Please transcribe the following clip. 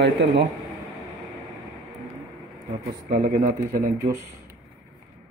Lighter, no? Tapos lalagyan natin siya ng juice.